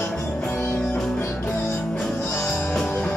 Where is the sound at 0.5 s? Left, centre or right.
Left.